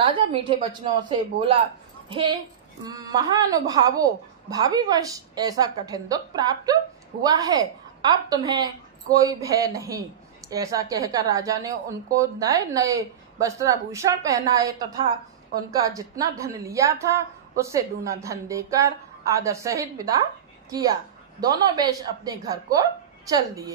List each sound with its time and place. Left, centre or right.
0.3 s a woman's voice: centre